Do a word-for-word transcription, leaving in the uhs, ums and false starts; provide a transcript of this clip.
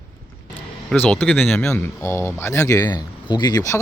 그래서 어떻게 되냐면 어, 만약에 고객이 화가